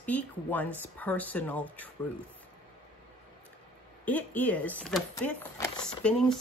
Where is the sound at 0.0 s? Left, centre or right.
Centre.